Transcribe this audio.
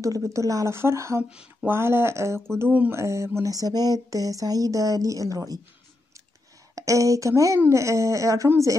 اللي بتدل على فرحة وعلى قدوم مناسبات سعيدة للرائي. كمان الرمز.